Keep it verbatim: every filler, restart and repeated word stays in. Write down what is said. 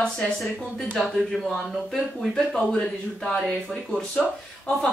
Essere conteggiato il primo anno, per cui per paura di risultare fuori corso ho fatto